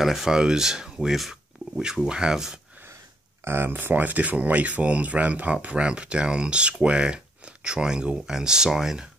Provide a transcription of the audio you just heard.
LFOs with which we will have 5 different waveforms: ramp up, ramp down, square, triangle and sine.